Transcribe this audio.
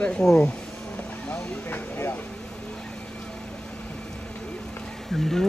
ഓ, എന്തോ.